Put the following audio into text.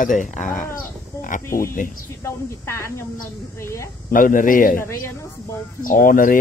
ទេអាពូជនេះ ជីដូនជីតាខ្ញុំនៅនរា នៅនរា នរានោះសម្បូរ អូនរា។